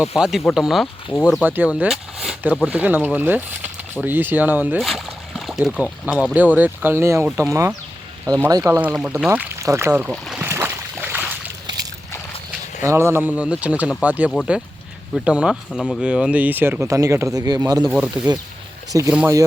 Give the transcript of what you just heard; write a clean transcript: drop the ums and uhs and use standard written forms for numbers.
இப்போ பாத்தி போட்டோம்னா ஒவ்வொரு பாத்தியாக வந்து திறப்புறதுக்கு நமக்கு வந்து ஒரு ஈஸியான வந்து இருக்கும். நம்ம அப்படியே ஒரே கழனியாக விட்டோம்னா அது மழை காலங்களில் மட்டும்தான் கரெக்டாக இருக்கும். அதனால தான் நம்ம வந்து சின்ன சின்ன பாத்தியாக போட்டு விட்டோம்னா நமக்கு வந்து ஈஸியாக இருக்கும். தண்ணி கட்டுறதுக்கு, மருந்து போடுறதுக்கு சீக்கிரமாக.